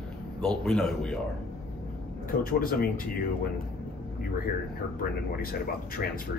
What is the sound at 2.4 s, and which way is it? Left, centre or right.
Speech, left.